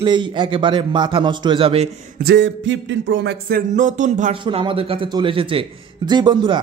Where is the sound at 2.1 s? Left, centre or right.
Right; by 6.6 s centre.